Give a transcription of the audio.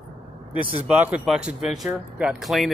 This is Buck with Buck's Adventure. Got Clayne.